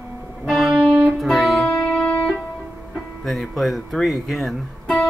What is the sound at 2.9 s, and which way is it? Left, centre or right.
Music, centre.